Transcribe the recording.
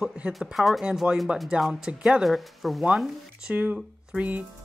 Hit the power and volume button down together for 1, 2, 3,